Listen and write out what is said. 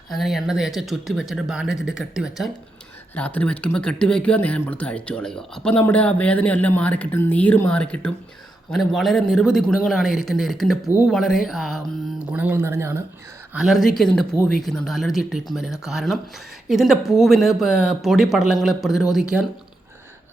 അങ്ങനെ എണ്ണ തേച്ച് ചുറ്റി വെച്ചിട്ട് ബാൻഡേജ് ഇട്ട് കെട്ടി വെച്ചാൽ, രാത്രി വയ്ക്കുമ്പോൾ കെട്ടി വയ്ക്കുക, നേരം വെളുത്ത് അഴിച്ചു കളയുക. അപ്പോൾ നമ്മുടെ ആ വേദനയെല്ലാം മാറിക്കിട്ടും, നീര് മാറിക്കിട്ടും. അങ്ങനെ വളരെ നിരവധി ഗുണങ്ങളാണ് എരിക്കിൻ്റെ. പൂ വളരെ ഗുണങ്ങൾ നിറഞ്ഞാണ്. അലർജിക്ക് ഇതിൻ്റെ പൂ ഉപയോഗിക്കുന്നുണ്ട്, അലർജി ട്രീറ്റ്മെൻറ്റിന്. കാരണം ഇതിൻ്റെ പൂവിന് പൊടി പടലങ്ങളെ പ്രതിരോധിക്കാൻ.